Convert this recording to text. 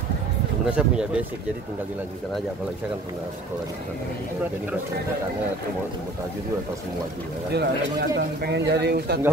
Sebenarnya saya punya basic, jadi tinggal dilanjutkan aja. Apalagi saya kan pernah sekolah di pesantren juga, jadi nggak terlalu karena terus mau tajwid juga atau semua juga kan. Iya, ada niatan pengen jadi ustadz.